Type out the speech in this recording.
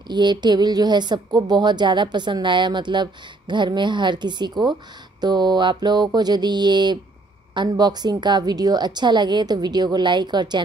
ये टेबल जो है सबको बहुत ज़्यादा पसंद आया, मतलब घर में हर किसी को। तो आप लोगों को यदि ये अनबॉक्सिंग का वीडियो अच्छा लगे तो वीडियो को लाइक और चैनल।